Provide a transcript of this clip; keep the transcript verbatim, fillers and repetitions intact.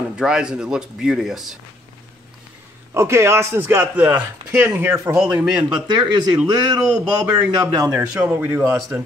It dries and it looks beauteous. Okay, Austin's got the pin here for holding them in, but there is a little ball bearing nub down there. Show them what we do, Austin.